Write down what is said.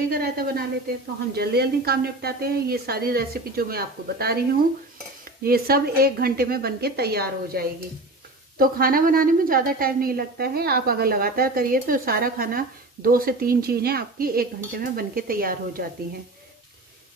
का रायता बना लेते हैं। तो हम जल्दी जल्दी काम निपटाते हैं। ये सारी रेसिपी जो मैं आपको बता रही हूँ ये सब 1 घंटे में बनके तैयार हो जाएगी। तो खाना बनाने में ज़्यादा टाइम नहीं लगता है। आप अगर लगातार करिए तो सारा खाना 2 से 3 चीज़ें आपकी 1 घंटे में बनके तैयार हो जाती हैं।